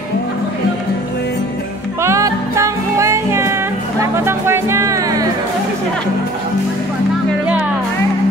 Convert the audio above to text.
Potong kuenya. Potong kuenya. Ya.